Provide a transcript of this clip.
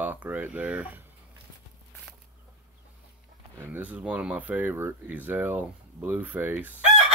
Right there. And this is one of my favorite, Ezell Blueface.